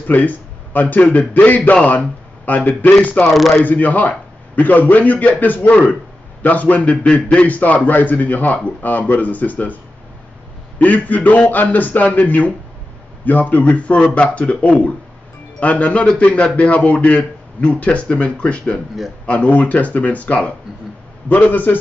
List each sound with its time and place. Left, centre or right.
0.0 s a man's voice: left
3.3 s speech: centre
3.6 s a man's voice: left
10.8 s a man's voice: left